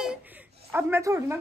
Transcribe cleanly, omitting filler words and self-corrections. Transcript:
अब मैं थोड़ी ना।